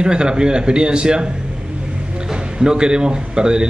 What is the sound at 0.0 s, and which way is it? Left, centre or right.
Speech, right.